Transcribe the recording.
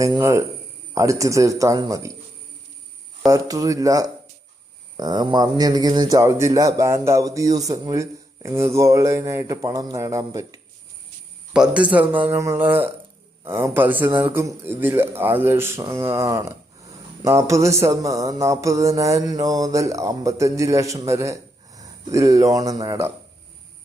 നിങ്ങൾ അടച്ചു തീർത്താൽ മതി. ഇല്ല, മറിഞ്ഞടിക്കുന്ന ചാർജില്ല. ബാങ്ക് അവധി ദിവസങ്ങളിൽ നിങ്ങൾക്ക് ഓൺലൈനായിട്ട് പണം നേടാൻ പറ്റും. 10 ശതമാനമുള്ള പലിശ നിരക്കും ഇതിൽ ആകർഷകമാണ്. 40,000 രൂപ മുതൽ 55 ലക്ഷം വരെ ഇതിൽ ലോൺ നേടാം.